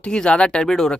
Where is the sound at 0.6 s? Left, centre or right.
Centre.